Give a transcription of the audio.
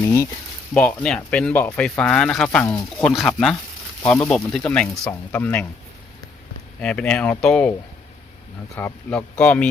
นี้เบาะเนี่ยเป็นเบาะไฟฟ้านะครับ ฝั่งคนขับนะ พร้อมระบบบันทึกตำแหน่ง 2 ตำแหน่ง แอร์เป็นแอร์ออโต้ นะครับ แล้วก็มี